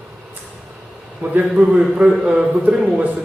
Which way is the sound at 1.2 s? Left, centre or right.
Right.